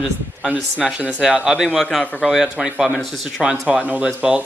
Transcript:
I'm just smashing this out. I've been working on it for probably about 25 minutes just to try and tighten all those bolts.